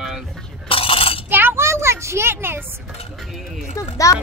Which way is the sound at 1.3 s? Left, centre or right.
Right.